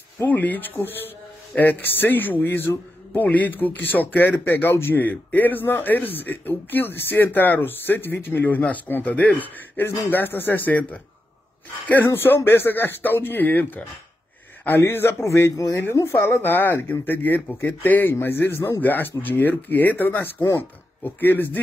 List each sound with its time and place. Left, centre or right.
0.2 s speech: left
12.1 s speech: left